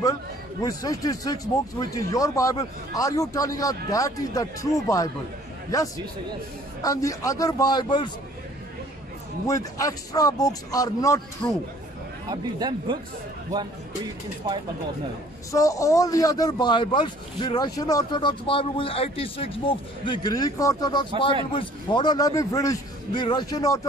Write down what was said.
With 66 books, which is your Bible, are you telling us that is the true Bible? Yes? Do you say yes? And the other Bibles with extra books are not true. I believe them books weren't inspired by God, no. So all the other Bibles, the Russian Orthodox Bible with 86 books, the Greek Orthodox Bible with, hold on, let me finish, the Russian Orthodox